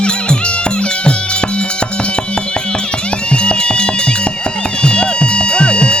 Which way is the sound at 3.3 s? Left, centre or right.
Left.